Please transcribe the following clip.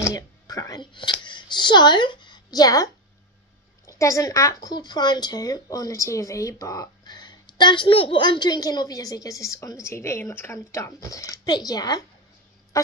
Prime. So, yeah, there's an app called Prime 2 on the TV, but that's not what I'm drinking, obviously, because it's on the TV and that's kind of dumb. But yeah, I